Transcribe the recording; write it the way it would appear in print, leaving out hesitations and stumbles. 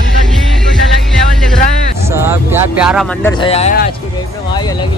कुछ अलग ही लेवल दिख रहा है साहब, क्या प्यारा मंदिर सजाया है आज की डेट में भाई, अलग ही।